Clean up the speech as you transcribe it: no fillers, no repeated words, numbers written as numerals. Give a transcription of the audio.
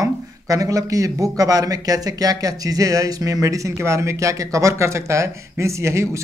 करने का मतलब कि बुक के बारे में कैसे क्या क्या चीज़ें है इसमें, मेडिसिन के बारे में क्या क्या कवर कर सकता है, मीन्स यही।